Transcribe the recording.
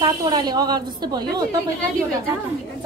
सातवटाले अगार जस्तै भयो। तपाईँ कतिवटा?